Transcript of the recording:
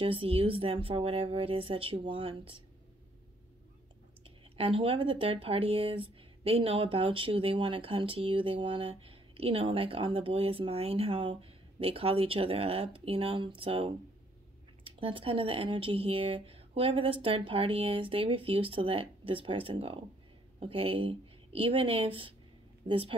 Just use them for whatever it is that you want. And whoever the third party is, they know about you. They want to come to you. They want to, you know, like on The Boy Is Mine, how they call each other up, you know. So that's kind of the energy here. Whoever this third party is, they refuse to let this person go, okay? Even if this